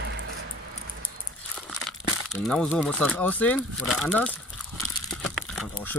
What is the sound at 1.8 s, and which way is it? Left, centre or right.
Speech, centre.